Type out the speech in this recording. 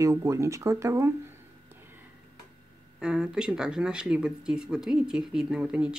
Треугольничка вот того. Точно так же нашли вот здесь, вот видите, их видно, вот они.